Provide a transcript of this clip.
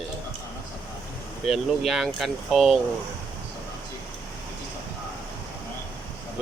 เปลี่ยนลูกยางกันโคลง